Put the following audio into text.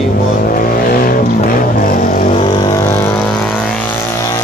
One.